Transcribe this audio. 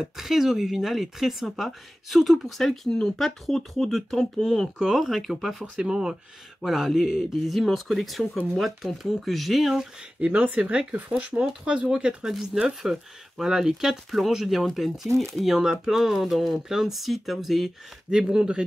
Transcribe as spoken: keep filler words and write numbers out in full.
Très original et très sympa, surtout pour celles qui n'ont pas trop trop de tampons encore, hein, qui n'ont pas forcément euh, voilà, les, des immenses collections comme moi de tampons que j'ai. Hein. Et ben c'est vrai que franchement, trois euros quatre-vingt-dix-neuf, euh, voilà les quatre planches de Diamond Painting, il y en a plein, hein, dans plein de sites, hein, vous avez des bons de